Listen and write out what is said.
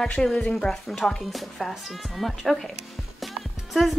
Actually losing breath from talking so fast and so much. Okay, so this is